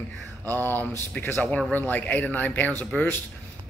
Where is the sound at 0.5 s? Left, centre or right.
Left.